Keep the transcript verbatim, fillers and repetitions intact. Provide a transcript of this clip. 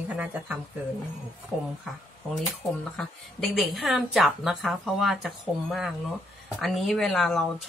เขาน่าจะทำเกินคมค่ะ ตรงนี้คมนะคะ เด็กๆห้ามจับนะคะ เพราะว่าจะคมมากเนาะ อันนี้เวลาเรา